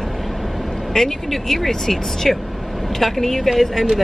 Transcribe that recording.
And you can do e-receipts too. I'm talking to you guys and to